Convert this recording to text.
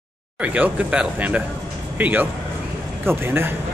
There we go. Good battle, Panda. Here you go. Go, Panda.